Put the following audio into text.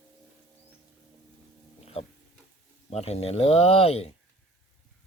ครับ มัดให้แน่นเลย